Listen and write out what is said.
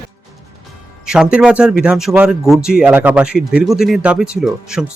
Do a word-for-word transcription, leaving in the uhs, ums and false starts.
শান্তিরবাজার বিধানসভার গুর্জি এলাকাবাসীর দীর্ঘদিনের দাবি ছিল।